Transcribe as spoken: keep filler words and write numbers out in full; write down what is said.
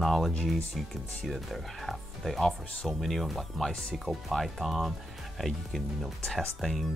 Technologies. You can see that they have they offer so many of them, like MySQL, Python. Uh, you can, you know, testing.